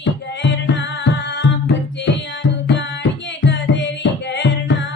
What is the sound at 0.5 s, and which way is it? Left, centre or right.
Music, left.